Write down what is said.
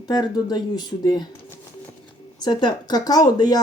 Тепер додаю сюди. Це те какао, де я